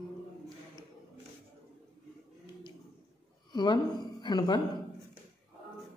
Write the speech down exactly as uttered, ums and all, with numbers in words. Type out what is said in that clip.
One and one.